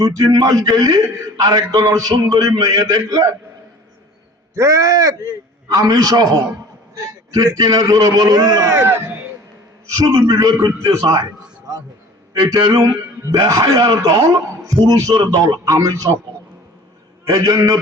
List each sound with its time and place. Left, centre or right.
0.0 s a man's voice: right
4.5 s a man's voice: right
9.9 s a man's voice: right
12.3 s a man's voice: right
13.3 s a man's voice: right
17.2 s a man's voice: right